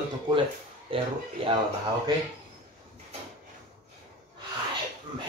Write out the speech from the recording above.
Ku leh ee yaa la dhahaa, okay.